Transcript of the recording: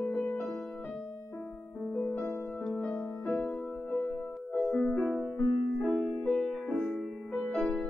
(no speech)